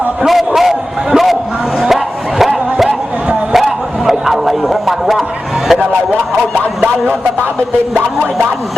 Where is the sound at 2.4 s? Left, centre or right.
Centre.